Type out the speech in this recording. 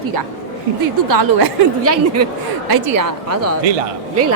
ကြည့်တာဒီသူ့ကားလို့ပဲသူရိုက်နေလိုက်ကြည့်တာဘာလို့ လေ့လာ။ လေ့လာ။